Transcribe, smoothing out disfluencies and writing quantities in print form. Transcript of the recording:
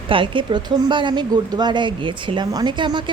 কালকে প্রথমবার আমি গুরুদ্বারায় গিয়েছিলাম। অনেকে আমাকে